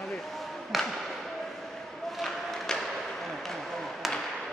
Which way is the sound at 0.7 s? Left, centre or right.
Centre.